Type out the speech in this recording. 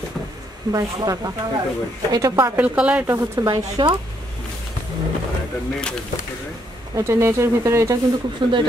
2200 টাকা। এটা purple colour, এটা হচ্ছে 2200। এটা নেটের ভিতরে, এটা কিন্তু খুব সুন্দর। এটা।